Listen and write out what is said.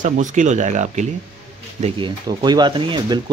सा मुश्किल हो जाएगा आपके लिए। देखिए तो कोई बात नहीं है, बिल्कुल।